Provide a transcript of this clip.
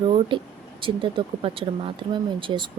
రోటి చింతతొక్కు పచ్చడి మాత్రమే మేము చేసుకుంటాం.